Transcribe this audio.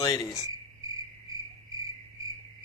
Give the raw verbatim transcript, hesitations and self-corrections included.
Ladies.